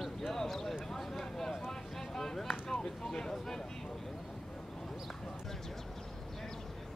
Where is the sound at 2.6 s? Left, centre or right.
Left.